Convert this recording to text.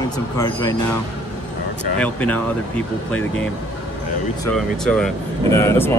Some cards right now. Okay. Helping out other people play the game. Yeah, we chilling, we chilling. And this is my